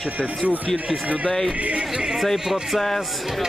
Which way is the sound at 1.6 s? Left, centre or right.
Right.